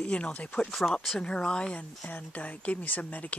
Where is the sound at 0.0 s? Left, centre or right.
Left.